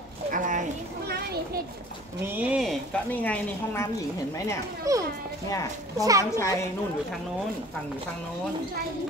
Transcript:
อะไร ห้องน้ำไม่มีเพศ มีก็นี่ไงนี่ห้องน้ำหญิงเห็นไหมเนี่ย เนี่ยห้องน้ำชายนู่นอยู่ทางโน้นฝั่งอยู่ทางโน้น ใช่.